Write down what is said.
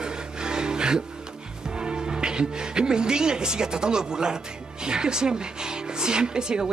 Me indigna que sigas tratando de burlarte. Yo siempre, siempre he sido buena.